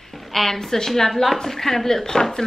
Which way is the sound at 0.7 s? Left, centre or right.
Centre.